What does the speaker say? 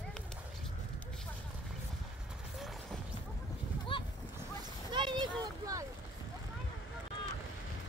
Daj Nikola plavi.